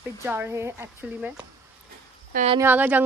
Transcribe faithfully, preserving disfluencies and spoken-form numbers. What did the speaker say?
पे जा रहे हैं एक्चुअली में। एंड यहाँ का जंगल।